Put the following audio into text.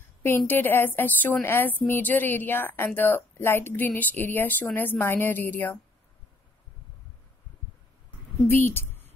Painted as shown as major area and the light greenish area shown as minor area. Wheat.